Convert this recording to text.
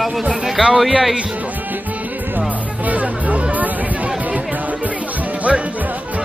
Kao i ja isto.